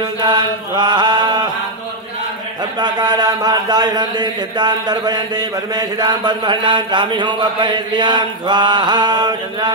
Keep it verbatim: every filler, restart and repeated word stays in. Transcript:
स्वाहा। सर्वाकारामार्दायुषन्ति चित्तां तर्पयन्ति पद्मेशितां पद्महर्णां कामिहोपहेन्द्रियां स्वाहा।